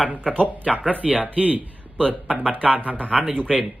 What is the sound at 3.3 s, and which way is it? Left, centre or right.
Speech, left.